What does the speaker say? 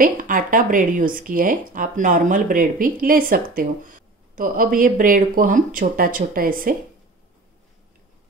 आटा bread use किया है, आप नॉर्मल ब्रेड भी ले सकते हो। तो अब ये ब्रेड को हम छोटा छोटा ऐसे।